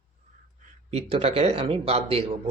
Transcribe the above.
পিত্তটাকে আমি বাদ দিয়ে দেবো।